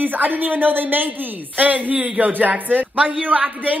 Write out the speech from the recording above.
I didn't even know they made these. And here you go, Jackson. My Hero Academia.